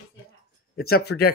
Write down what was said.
It's up for decoration.